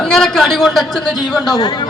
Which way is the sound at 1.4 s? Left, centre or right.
Left.